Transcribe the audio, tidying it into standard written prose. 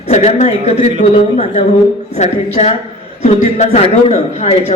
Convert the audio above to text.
सगळ्यांना एकत्रित बोलवून अण्णाभाऊ साठेंच्या स्मृतींना जागवणं हा याच्या.